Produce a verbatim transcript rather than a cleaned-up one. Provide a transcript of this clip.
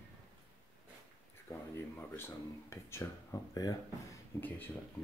You've got a Jim Morrison picture up there in case you like.